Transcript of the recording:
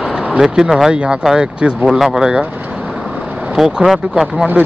लेकिन भाई यहाँ का एक चीज़ बोलना पड़ेगा, पोखरा टू काठमांडू।